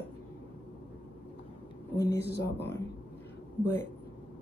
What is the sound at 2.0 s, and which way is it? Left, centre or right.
Speech, left.